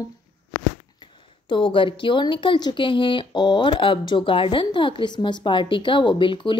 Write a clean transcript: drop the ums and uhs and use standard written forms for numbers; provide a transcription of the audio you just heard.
तो वो घर की ओर निकल चुके हैं और अब जो गार्डन था क्रिसमस पार्टी का वो बिल्कुल।